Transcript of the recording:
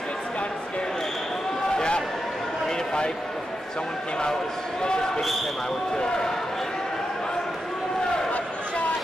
It's kind of scary right now. Yeah. I mean, if someone came out as big as him, I would too.